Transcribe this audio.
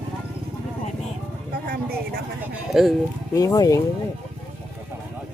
เขาทำดีนะคะ เออ มีห้อยอย่างนี้ด้วย